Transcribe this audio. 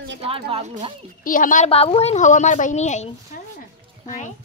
ये हमार बाबू है, हौ हमार बहिनी है।